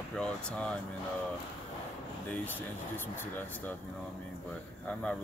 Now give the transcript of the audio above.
Here all the time, and they used to introduce me to that stuff, you know what I mean? But I'm not really.